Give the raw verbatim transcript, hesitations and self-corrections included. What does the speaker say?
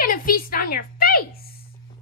Gonna feast on your face!